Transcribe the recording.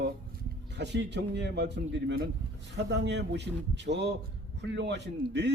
다시 정리해 말씀드리면은 사당에 모신 저 훌륭하신 네